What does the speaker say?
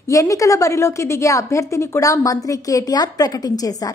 ఎన్నికల బరిలోకి దిగే అభ్యర్థిని కూడా మంత్రి కేటీఆర్ ప్రకటించేశారు.